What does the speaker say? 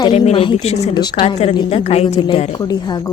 ತೆರೆ ಮೇಲೆ ವೀಕ್ಷಿಸಲು ಕಾತರದಿಂದ ಕಾಯುತ್ತಿದ್ದಾರೆ. ಕೊಡಿ ಹಾಗೂ.